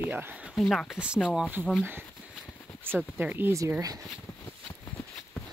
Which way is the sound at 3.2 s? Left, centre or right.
Right.